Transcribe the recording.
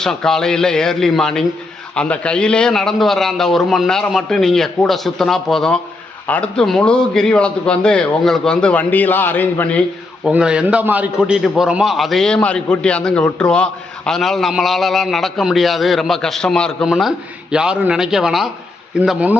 காலையில் early morning அந்த கையிலே நடந்து வர்ற அந்த 1 மணி நேரம் மட்டும் நீங்கள் கூட சுற்றினா போதும். அடுத்து முழு கிரிவலத்துக்கு வந்து உங்களுக்கு வந்து வண்டியெல்லாம் அரேஞ்ச் பண்ணி உங்களை எந்த மாதிரி கூட்டிகிட்டு போகிறோமோ அதே மாதிரி கூட்டியாந்து இங்கே விட்டுருவோம். அதனால் நம்மளாலலாம் நடக்க முடியாது, ரொம்ப கஷ்டமாக இருக்கும்னு யாரும் நினைக்க வேணாம். இந்த 300.